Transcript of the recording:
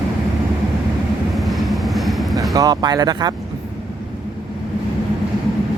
ก็ไปแล้วนะครับ